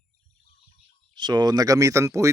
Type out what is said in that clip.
So nagamitan po.